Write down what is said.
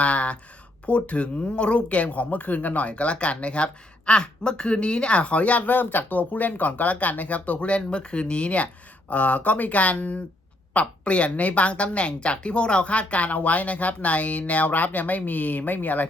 มาพูดถึงรูปเกมของเมื่อคืนกันหน่อยก็แล้วกันนะครับอ่ะเมื่อคืนนี้เนี่ยขออนุญาตเริ่มจากตัวผู้เล่นก่อนก็แล้วกันนะครับ ตัวผู้เล่นเมื่อคืนนี้เนี่ย ก็มีการปรับเปลี่ยนในบางตำแหน่งจากที่พวกเราคาดการเอาไว้นะครับ ในแนวรับเนี่ยไม่มีอะไร